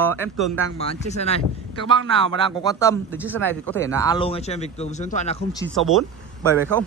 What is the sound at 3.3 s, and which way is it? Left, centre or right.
Speech, centre.